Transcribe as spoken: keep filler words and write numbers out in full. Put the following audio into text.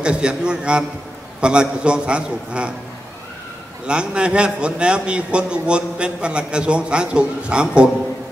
เกษียณอายุราชการปลัดกระทรวงสาธารณสุขฮะ หลังนายแพทย์ฝนแล้วมีคนอุบลเป็นปลัดกระทรวงสาธารณสุขอีกสามคน